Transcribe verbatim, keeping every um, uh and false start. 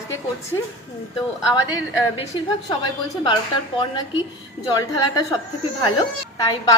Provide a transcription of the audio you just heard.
আজকে করছি। তো আমাদের বেশিরভাগ সবাই বলছে বারোটার পর নাকি জল ঢালাটা সব থেকে ভালো, তাই।